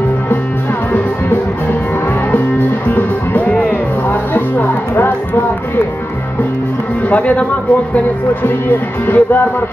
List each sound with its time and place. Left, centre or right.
2.9 s music: left
7.1 s speech: left
8.6 s music: left